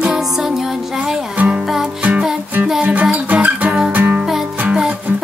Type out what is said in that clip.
낯선 여자야. Bad, bad, not a bad, bad girl. Bad, bad.